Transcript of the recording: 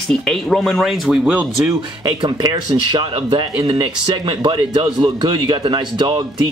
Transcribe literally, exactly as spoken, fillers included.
sixty-eight Roman Reigns. We will do a comparison shot of that in the next segment, but it does look good. You got the nice dog.